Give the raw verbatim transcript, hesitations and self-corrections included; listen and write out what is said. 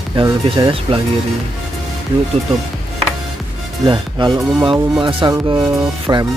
Yang biasanya sebelah kiri ini tutup. Nah, kalau mau memasang ke frame.